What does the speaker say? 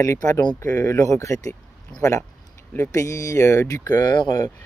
N'allez pas donc le regretter. Voilà, le pays du cœur.